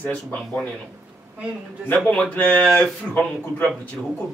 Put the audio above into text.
Saa suban bɔne no na bɔ mmɔden ara firi hɔ nom kɔduru aburokyire hɔ.